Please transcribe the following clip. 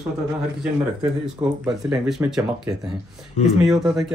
होता था, हर किचन में रखते थे, इसको बल्ती लैंग्वेज में चमक कहते हैं। इसमें ये होता था कि।